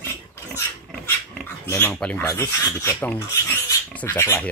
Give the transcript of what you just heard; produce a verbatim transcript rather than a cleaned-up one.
Memang paling bagus dipotong sejak lahir.